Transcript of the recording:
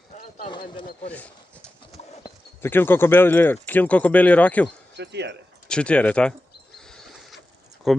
А там ганьде на корі. То кілько кобилі років? 4. 4, так?